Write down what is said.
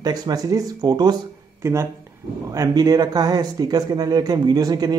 Text messages, photos कितना MB ले रखा है, स्टिकर्स कितना ले रखे हैं, वीडियोस कितनी।